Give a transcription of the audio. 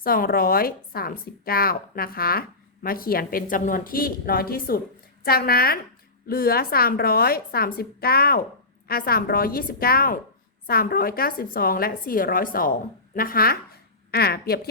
239 นะคะ มาเขียนเป็นจำนวนที่น้อยที่สุด จากนั้นเหลือ 339 329 392 และ 402 นะคะ เปรียบเทียบ